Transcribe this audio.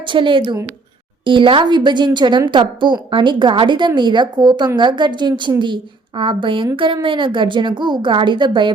నచ్చలేదు. ఇలా విభజించడం తప్పు అని గాడిద మీద కోపంగా గర్జించింది. ఆ భయంకరమైన గర్జనకు గాడిద.